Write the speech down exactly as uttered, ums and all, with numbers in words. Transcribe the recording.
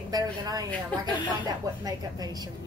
Better than I am. I gotta find out what makeup base you're